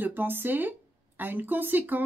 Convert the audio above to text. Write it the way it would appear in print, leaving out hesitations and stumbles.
De penser à une conséquence.